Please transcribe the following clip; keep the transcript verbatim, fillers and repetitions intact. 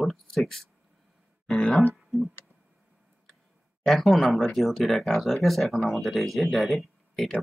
Six নিলাম। এখন আমরা যেহেতু এটা কাজ হয়ে গেছে, এখন আমাদের এই যে ডাইরেক্ট এটা।